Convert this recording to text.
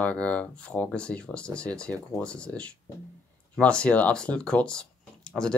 Frage sich, was das jetzt hier Großes ist. Ich mache es hier absolut kurz. Also